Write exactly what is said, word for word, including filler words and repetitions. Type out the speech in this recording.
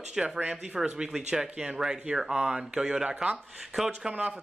Jeff Ramsey for his weekly check-in right here on GoYo dot com. Coach, coming off a